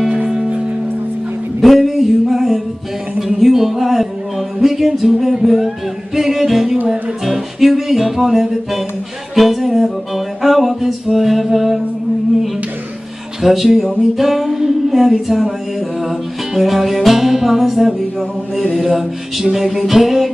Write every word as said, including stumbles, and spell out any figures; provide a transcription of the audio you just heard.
Baby, you my everything, you all I ever wanted. We can do it real big, bigger than you ever done. You be up on everything, girls ain't ever on it. I want this forever. Cause she hold me down every time I hit her up. When I get right, I promise that we gon' live it up. She make me big.